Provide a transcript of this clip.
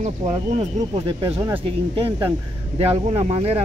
Por algunos grupos de personas que intentan de alguna manera.